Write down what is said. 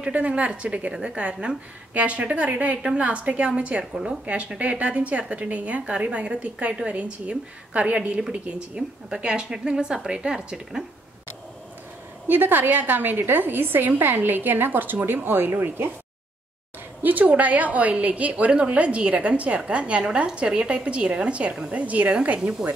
ഇട്ടിട്ട് നിങ്ങൾ അരച്ചെടുക്കരുത്, കാരണം കാഷ്നട്ട് കറിയുടെ ഏറ്റവും ലാസ്റ്റൊക്കെ ആകുമ്പോൾ ചേർക്കുള്ളൂ. കാഷ്നട്ട് ഏറ്റവും ആദ്യം ചേർത്തിട്ടുണ്ടെങ്കിൽ കറി ഭയങ്കര തിക്കായിട്ട് വരികയും ചെയ്യും, കറി അടിയിൽ പിടിക്കുകയും ചെയ്യും. അപ്പോൾ കാഷ്നട്ട് നിങ്ങൾ സെപ്പറേറ്റ് അരച്ചെടുക്കണം. ഇത് കറിയാക്കാൻ വേണ്ടിയിട്ട് ഈ സെയിം പാനിലേക്ക് തന്നെ കുറച്ചും കൂടിയും ഓയിൽ ഒഴിക്കുക. ഈ ചൂടായ ഓയിലിലേക്ക് ഒരു നുള്ള് ജീരകം ചേർക്കുക. ഞാനിവിടെ ചെറിയ ടൈപ്പ് ജീരകമാണ് ചേർക്കുന്നത്, ജീരകം കരിഞ്ഞു പോകരുത്.